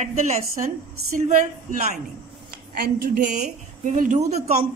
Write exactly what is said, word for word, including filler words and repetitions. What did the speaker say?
The lesson Silver Lining, and today we will do the